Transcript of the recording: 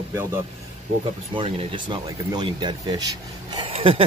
Build up. Woke up this morning and it just smelled like a million dead fish.